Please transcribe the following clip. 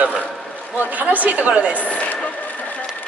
Ever. もう楽しいところです。